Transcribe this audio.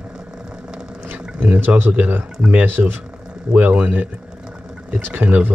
And it's also got a massive well in it. It's kind of